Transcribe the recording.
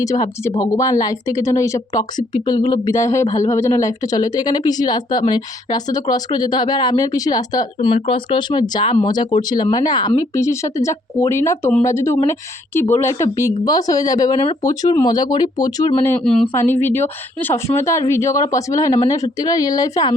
ভাবছি যে ভগবান, লাইফ থেকে যেন এইসব টক্সিক পিপলগুলো বিদায় হয়ে ভালোভাবে যেন লাইফটা চলে। তো এখানে পিসি রাস্তা, মানে রাস্তা তো ক্রস করে যেতে হবে, আর আমি আর পিসি রাস্তা মানে ক্রস করার সময় যা মজা করছিলাম, মানে আমি পিসির সাথে যা করি না, তোমরা যদি মানে কি বলবো, একটা বিগ বস হয়ে যাবে। মানে আমরা প্রচুর মজা করি, প্রচুর মানে ফানি ভিডিও, কিন্তু সবসময় তো আর ভিডিও করা পসিবল হয় না। মানে সত্যি করে রিয়েল লাইফে আমি।